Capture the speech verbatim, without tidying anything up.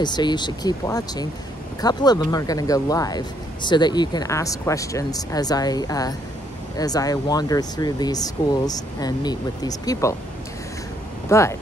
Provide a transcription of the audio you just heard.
So you should keep watching. A couple of them are gonna go live so that you can ask questions as I, uh, as I wander through these schools and meet with these people. But